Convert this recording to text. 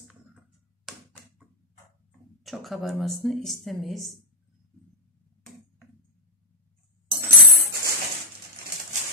Çok kabarmasını istemeyiz.